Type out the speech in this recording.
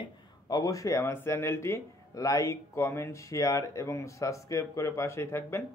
অবশ্যই আমার চ্যানেলটি like, comment, share এবং সাবস্ক্রাইব করে পাশেই থাকবেন।